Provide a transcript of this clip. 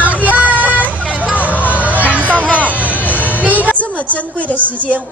感动哦！这么珍贵的时间。